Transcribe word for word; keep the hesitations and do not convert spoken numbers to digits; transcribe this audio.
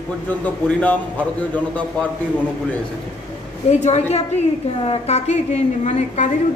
পর্যন্ত পরিণাম ভারতীয় জনতা পার্টির অনুকূলে এসেছে। এই জয়কে আপনি কাকে, মানে কাদের?